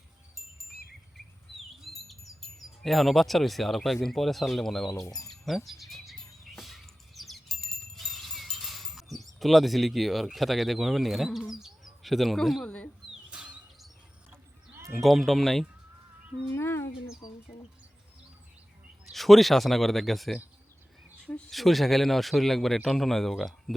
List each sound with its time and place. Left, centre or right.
1.8 s speech: centre
5.3 s bird: centre
12.6 s speech: centre
13.3 s bird flight: centre
15.0 s speech: centre
16.5 s speech: left
19.1 s speech: centre
21.5 s speech: centre